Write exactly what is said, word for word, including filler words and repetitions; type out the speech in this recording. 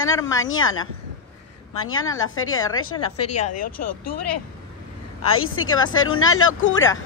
Tener mañana. Mañana la Feria de Reyes, la feria de ocho de octubre. Ahí sí que va a ser una locura.